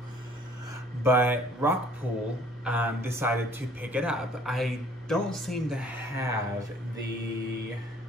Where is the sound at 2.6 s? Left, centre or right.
Centre.